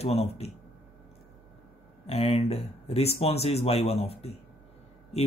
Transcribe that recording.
H1 of t and response is y1 of t.